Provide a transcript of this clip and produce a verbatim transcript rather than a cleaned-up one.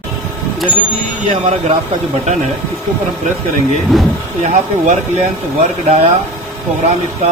जैसे कि ये हमारा ग्राफ का जो बटन है, इसके ऊपर हम प्रेस करेंगे तो यहाँ पे work length, work dia, program start।